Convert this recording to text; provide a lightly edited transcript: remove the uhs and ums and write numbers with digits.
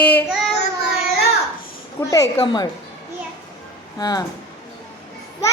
कुठे आहे कमळ? हां.